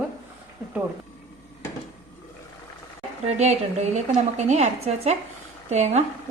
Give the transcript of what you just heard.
ഇട്ട് കൊടുക്കും. റെഡി ആയിട്ടുണ്ട്. ഇതിലേക്ക് നമുക്കിനി അരച്ച് വെച്ച തേങ്ങ.